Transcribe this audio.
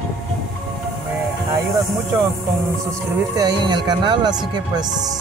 Me ayudas mucho con suscribirte ahí en el canal, así que pues.